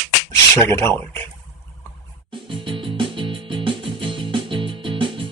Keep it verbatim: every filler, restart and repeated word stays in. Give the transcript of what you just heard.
Segadelic.